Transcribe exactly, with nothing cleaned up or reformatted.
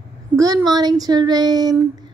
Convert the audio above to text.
Good morning, children.